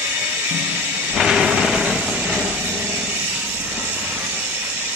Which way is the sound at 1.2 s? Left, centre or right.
Centre.